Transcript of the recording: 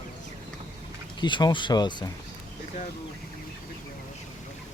কি সমস্যা আছে? এটা রোগ।